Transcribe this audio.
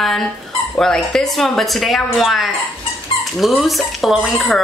Or like this one, but today I want loose flowing curls.